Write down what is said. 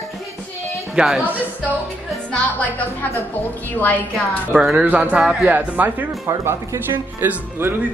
Kitchen. Guys. I love the stove because it's not like, doesn't have the bulky like burners on top. Burners. Yeah, my favorite part about the kitchen is literally